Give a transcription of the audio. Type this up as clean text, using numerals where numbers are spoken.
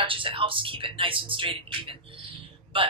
It helps keep it nice and straight and even. But